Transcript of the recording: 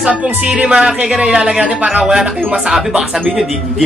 10 sili mga kaigan na ilalagay natin para wala na kayong masabi. Baka sabihin nyo, di